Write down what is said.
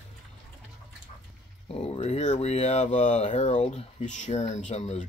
Over here we have Harold. He's sharing some of his